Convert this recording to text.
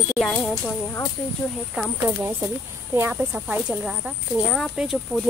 आए हैं, तो यहाँ पे जो है काम कर रहे हैं सभी। तो यहाँ पे सफाई चल रहा था। तो यहाँ पे जो पुदीना।